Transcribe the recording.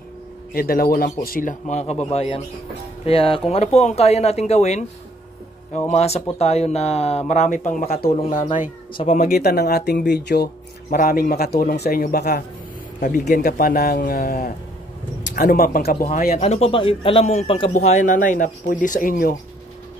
Eh dalawa lang po sila, mga kababayan. Kaya kung ano po ang kaya natin gawin, umaasa po tayo na marami pang makatulong, nanay. Sa pamagitan ng ating video, maraming makatulong sa inyo. Baka mabigyan ka pa ng ano ba pangkabuhayan. Ano pa bang alam mong pangkabuhayan, nanay, na pwede sa inyo?